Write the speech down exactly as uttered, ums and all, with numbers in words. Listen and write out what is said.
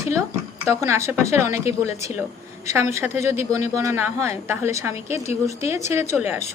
ছিল তখন আশেপাশের অনেকেই বলেছিল, স্বামীর সাথে যদি বনিবনা না হয় তাহলে স্বামীকে ডিভোর্স দিয়ে ছেড়ে চলে আসো।